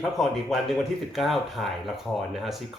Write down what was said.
พักผ่อนอีกวันหนึ่งวันที่ 19 ถ่ายละครนะฮะซิท